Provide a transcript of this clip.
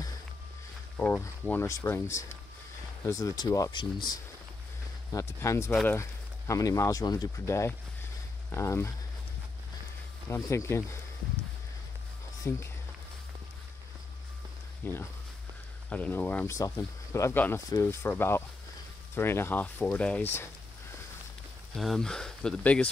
Or Warner Springs. Those are the two options. That depends whether how many miles you want to do per day. But I'm thinking, I think, you know, I don't know where I'm stopping, but I've got enough food for about 3.5, 4 days. But the biggest